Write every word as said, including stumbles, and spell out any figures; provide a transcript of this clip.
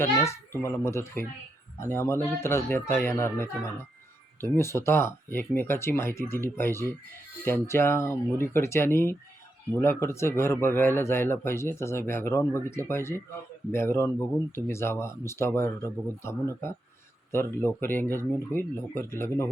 करण्यास तुम्हाला मदत होईल आणि आम्हाला बी त्रास देता येणार नाही तुम्हाला. तुम्ही स्वतः एकमेकाची माहिती दिली पाहिजे. त्यांच्या मुलीकडच्यानी मुलाकडचं घर बघायला जायला पाहिजे, त्याचं बॅकग्राऊंड बघितलं पाहिजे. बॅकग्राऊंड बघून तुम्ही जावा, नुसता बायोडाटा बघून थांबू नका. तर लवकर एंगेजमेंट होईल, लवकर लग्न होईल.